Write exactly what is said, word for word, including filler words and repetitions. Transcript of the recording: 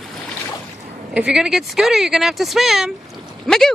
If you're gonna get Scooter, you're gonna have to swim. Magoo!